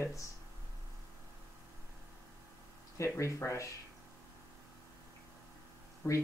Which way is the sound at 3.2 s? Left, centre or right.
Left.